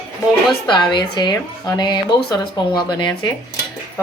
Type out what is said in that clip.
બહુ મસ્ત આવે છે એમ અને બહુ સરસ પૌવા બન્યા છે.